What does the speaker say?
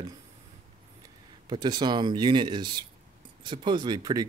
But this unit is supposedly pretty